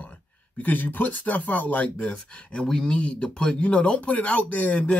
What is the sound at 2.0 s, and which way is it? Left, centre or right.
Speech, centre.